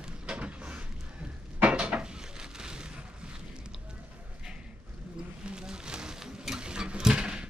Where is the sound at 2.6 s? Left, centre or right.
Centre.